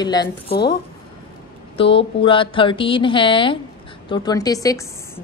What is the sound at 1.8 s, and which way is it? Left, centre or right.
A woman's voice, centre.